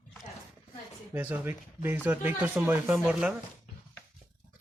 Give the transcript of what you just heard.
Bekzod Bektursunboyev ham borlarmi?